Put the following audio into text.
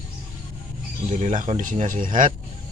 Alhamdulillah kondisinya sehat.